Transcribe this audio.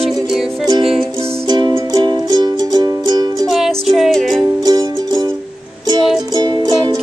With you for peace. Class traitor. What? Fuck.